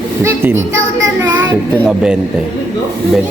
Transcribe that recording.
15. 15 o 20. 20.